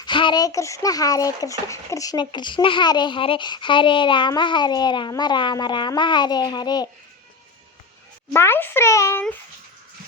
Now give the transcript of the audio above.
Hare Krishna Hare Krishna Krishna Krishna Hare Hare, Hare Rama Hare Rama Rama Rama Hare Hare. Bye friends.